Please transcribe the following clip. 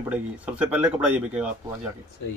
पड़ेगी। सबसे पहले कपड़ा ये बिकेगा आपको वहाँ जाके। सही।